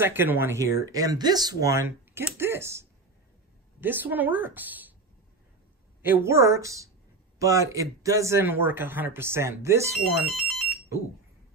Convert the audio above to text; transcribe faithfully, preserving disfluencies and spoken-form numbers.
Second one here, and this one, get this. This one works. It works, but it doesn't work a hundred percent. This one, ooh.